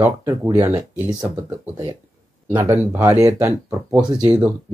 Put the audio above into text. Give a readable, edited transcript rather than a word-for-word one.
Doctor കൂടിയാണ് Elizabeth Udayan. നടൻ ബാലയെ താൻ പ്രപ്പോസ് ചെയ്തും.